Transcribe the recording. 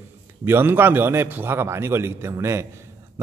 면과 면의 부하가 많이 걸리기 때문에.